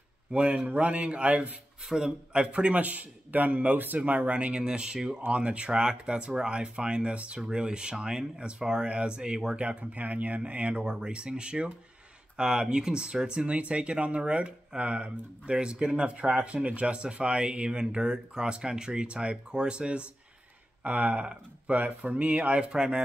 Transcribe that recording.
When running, I've pretty much done most of my running in this shoe on the track. That's where I find this to really shine as far as a workout companion and or racing shoe. You can certainly take it on the road. There's good enough traction to justify even dirt cross-country type courses. But for me, I've primarily